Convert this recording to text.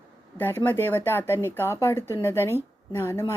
ధర్మదేవత అతన్ని కాపాడుతున్నదని నా అనుమానం.